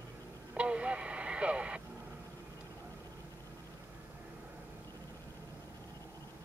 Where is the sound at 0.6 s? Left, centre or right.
Centre.